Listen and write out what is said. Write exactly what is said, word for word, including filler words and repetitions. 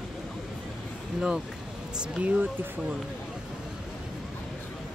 Look, it's beautiful.